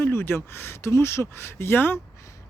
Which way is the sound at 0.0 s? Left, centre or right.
Left.